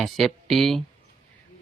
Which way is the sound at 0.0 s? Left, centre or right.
Centre.